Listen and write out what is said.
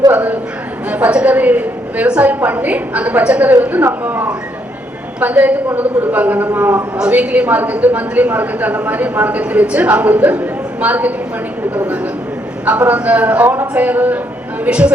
அது பச்சைக்கறி விவசாயம் பண்ணி அந்த பச்சைக்கறி வந்து நம்ம பஞ்சாயத்துக்கு கொண்டு வந்து கொடுப்பாங்க. நம்ம weekly market, monthly market அந்த மாதிரி மார்க்கெட்டில் வச்சு அவங்களுக்கு மார்க்கெட்டிங் பண்ணி கொடுக்குறாங்க. அப்புறம் அந்த ஓணம் ஃபேரு, விஷு.